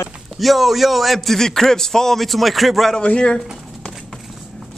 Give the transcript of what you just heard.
Yo, yo, MTV Cribs, follow me to my crib right over here.